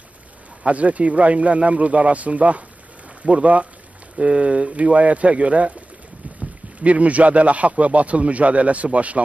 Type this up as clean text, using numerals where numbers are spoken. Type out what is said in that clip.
Hazreti İbrahim'le Nemrud arasında burada rivayete göre bir mücadele, hak ve batıl mücadelesi başlamış.